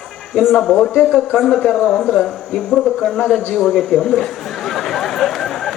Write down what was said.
ಇನ್ನು ಬಹುತೇಕ ಕಣ್ಣು ತೆರೆದವಂದ್ರ ಇಬ್ರದ್ದು ಕಣ್ಣಾಗ ಜೀವ ಹೋಗೈತಿ ಅಂದ್ರು.